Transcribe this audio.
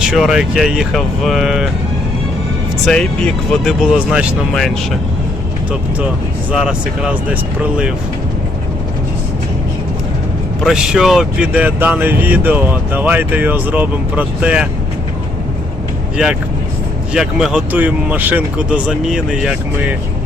Вчора, як я їхав в цей бік, води було значно менше. Тобто зараз якраз десь прилив. Про що піде дане відео? Давайте його зробимо про те, як ми готуємо машинку до заміни, як ми